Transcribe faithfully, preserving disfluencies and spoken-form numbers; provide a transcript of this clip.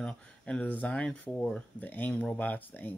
You know, and the design for the AIM robots, the AIM.